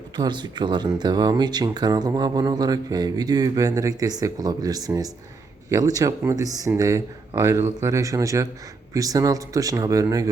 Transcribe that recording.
Bu tarz videoların devamı için kanalıma abone olarak ve videoyu beğenerek destek olabilirsiniz. Yalı Çapkını dizisinde ayrılıklar yaşanacak. Birsen Altuntaş'ın haberine göre.